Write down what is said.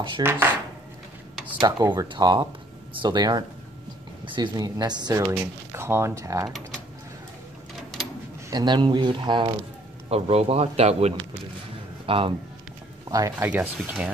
Washers stuck over top, so they aren't, excuse me, necessarily in contact. And then we would have a robot that would, I guess we can.